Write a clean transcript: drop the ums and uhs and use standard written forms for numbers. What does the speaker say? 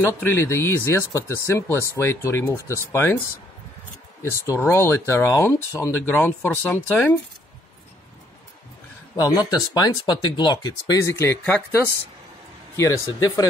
Not really the easiest, but the simplest way to remove the spines is to roll it around on the ground for some time. Well, not the spines, but the glochids. It's basically a cactus. Here is a different